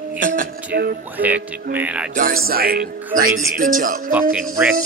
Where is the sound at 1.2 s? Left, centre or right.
Centre.